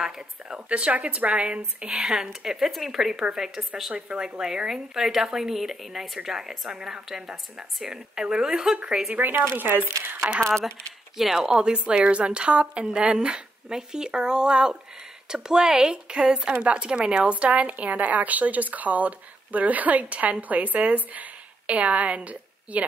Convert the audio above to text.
Jackets though. This jacket's Ryan's and it fits me pretty perfect, especially for like layering, but I definitely need a nicer jacket, so I'm gonna have to invest in that soon. I literally look crazy right now because I have, you know, all these layers on top and then my feet are all out to play because I'm about to get my nails done, and I actually just called literally like 10 places and, you know,